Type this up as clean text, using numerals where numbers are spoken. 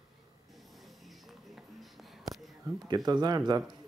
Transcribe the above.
Get those arms up.